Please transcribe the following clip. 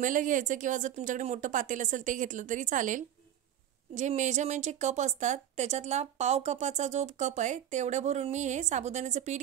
घ्यायचं किंवा जर तुमच्याकडे मोठं पातेल असेल ते घेतलं तरी चालेल. जे मेजरमेंटचे कप असतात त्याच्यातला पाव कपाचा जो कप आहे तेवढं भरून मी हे साबुदाण्याचं पीठ.